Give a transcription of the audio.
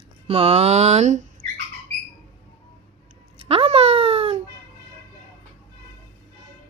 মান, আমান।